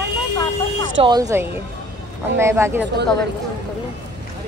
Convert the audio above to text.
Stalls है ये, और मैं बाकी तब तक कवर कर लूँ।